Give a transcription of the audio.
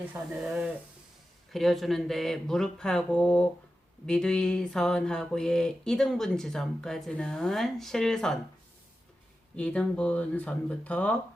선을 그려주는데 무릎하고 밑위선하고의 2등분 지점까지는 실선, 2등분 선부터.